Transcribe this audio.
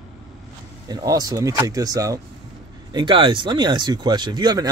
And also, let me take this out. And guys, let me ask you a question. If you have an